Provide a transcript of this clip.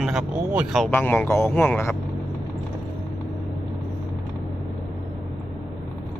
นะครับ โอ้ย เขาบางหม่องก็ออกฮวงแล้วครับ